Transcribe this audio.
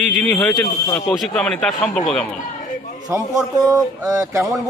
যিনি হয়েছেন কৌশিক প্রামাণিক, তার সম্পর্ক কেমন? সম্পর্ক কেমন?